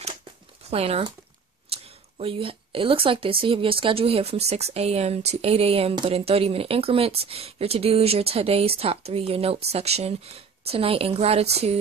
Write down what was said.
planner where it looks like this. So you have your schedule here from 6 a.m. to 8 a.m., but in 30-minute increments. Your to-dos, your today's top three, your notes section, tonight in gratitude.